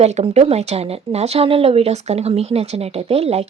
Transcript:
Welcome to my channel. నా ఛానల్లో videos కనుక మీకు నచ్చినట్టయితే లైక్.